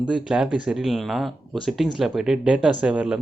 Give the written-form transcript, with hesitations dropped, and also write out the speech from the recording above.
வந்து கிளாரிட்டி சரியில்லைன்னா இப்போ செட்டிங்ஸில் போய்ட்டு டேட்டா சேவரில்.